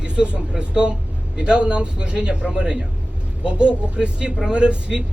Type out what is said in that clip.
Ісусом Христом і дав нам служіння примирення. Бо Бог у Христі примирив світ.